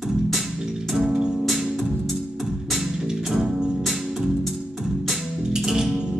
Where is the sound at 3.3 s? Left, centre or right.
Centre.